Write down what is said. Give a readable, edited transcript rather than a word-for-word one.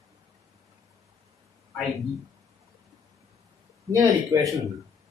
IB. ഇങ്ങനെ ഒരു equation ഉണ്ട്.